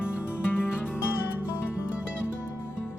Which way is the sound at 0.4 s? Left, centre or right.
Left.